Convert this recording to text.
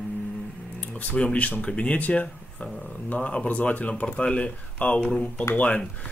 в своем личном кабинете на образовательном портале Aurum Online.